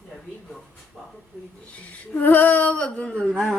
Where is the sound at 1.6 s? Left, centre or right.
Left.